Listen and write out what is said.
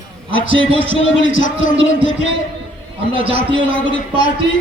আজ সেই বৈষম্যবিরোধী ছাত্র আন্দোলন থেকে আমরা জাতীয় নাগরিক পার্টি।